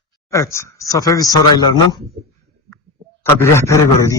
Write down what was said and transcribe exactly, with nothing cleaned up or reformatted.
Evet, Safevi saraylarının tabi rehbere göre değil.